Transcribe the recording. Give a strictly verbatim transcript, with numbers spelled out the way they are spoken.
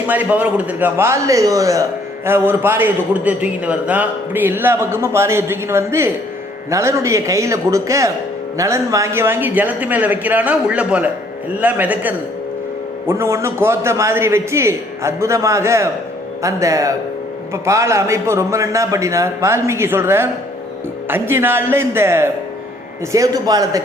மாதிரி பவரை கொடுத்துருக்கான். வாலில் ஒரு பாறையை கொடுத்து தூக்கின்னு வருதான். இப்படி எல்லா பக்கமும் பாறையை தூக்கின்னு வந்து நளனுடைய கையில் கொடுக்க, நளன் வாங்கி வாங்கி ஜலத்து மேலே வைக்கிறானா உள்ளே போல எல்லாம் மிதக்கிறது. ஒன்று ஒன்று கோத்த மாதிரி வச்சு அற்புதமாக அந்த இப்போ பால அமைப்பை ரொம்ப நன்னா பண்ணினார். வால்மீகி சொல்கிறார், அஞ்சு நாளில் இந்த சேது பாலத்தை.